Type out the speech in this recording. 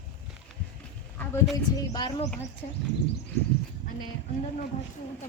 આ બધો છે એ બહારનો ભાગ છે અને અંદરનો ભાગ છે હું.